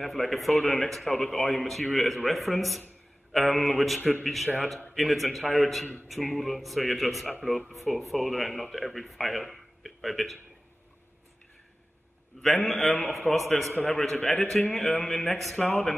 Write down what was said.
Have like a folder in Nextcloud with all your material as a reference, which could be shared in its entirety to Moodle, so you just upload the full folder and not every file bit by bit. Then, of course, there's collaborative editing in Nextcloud, and